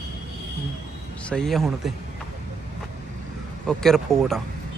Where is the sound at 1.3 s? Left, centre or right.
Centre.